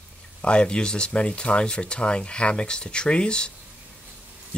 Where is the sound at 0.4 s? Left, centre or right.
Centre.